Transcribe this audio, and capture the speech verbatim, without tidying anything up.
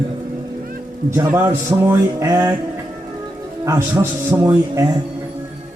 যাবার সময় এক, আসার সময় এক।